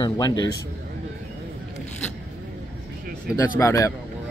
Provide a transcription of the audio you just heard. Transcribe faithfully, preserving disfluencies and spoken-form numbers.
And Wendy's. But that's about it.